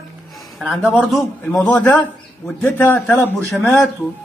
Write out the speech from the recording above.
كان عندها برضو الموضوع ده، واديتها 3 برشامات.